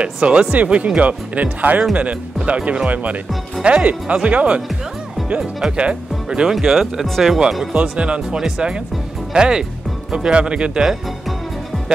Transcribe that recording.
So let's see if we can go an entire minute without giving away money. Hey, how's it going? Good. Good, okay. We're doing good. I'd say what, we're closing in on 20 seconds? Hey, hope you're having a good day.